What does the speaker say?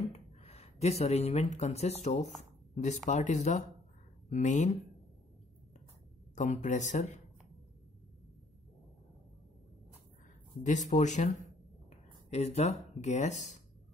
This arrangement consists of, this part is the main compressor, this portion is the gas